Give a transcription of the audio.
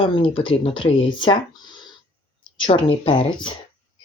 Мені потрібно 3 яйця, чорний перець.